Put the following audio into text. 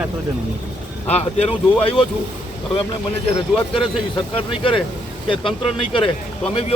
હા, અત્યારે હું જોવા આવ્યો છું. હવે અમને મને જે રજૂઆત કરે છે એ સરકાર નહીં કરે કે તંત્ર નહીં કરે તો અમે બી.